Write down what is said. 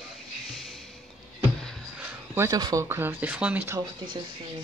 World of Warcraft. Ich freue mich drauf, dieses.